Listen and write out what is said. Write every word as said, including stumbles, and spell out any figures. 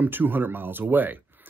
two hundred miles away.